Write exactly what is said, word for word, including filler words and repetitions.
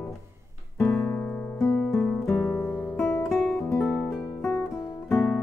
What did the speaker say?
(no speech)